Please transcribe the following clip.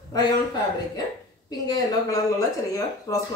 Rayon fabric, pink yellow കളറിലുള്ള ചെറിയ rose.